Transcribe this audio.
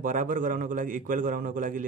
बराबर गराउनको लागि, इक्वल गराउनको लागि।